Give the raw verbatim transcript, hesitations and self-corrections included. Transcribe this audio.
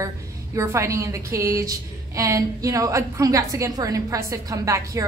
You were fighting in the cage, and you know, uh, congrats again for an impressive comeback here.